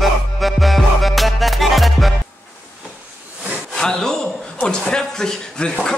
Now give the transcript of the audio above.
Hallo und herzlich willkommen.